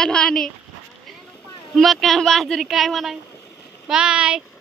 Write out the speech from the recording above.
आणि मका बाजरी काय म्हणाय. बाय.